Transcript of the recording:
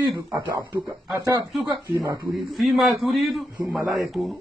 At'abtuka. At'abtuka. Fima turidu. Fima turidu. Thumma la yakunu.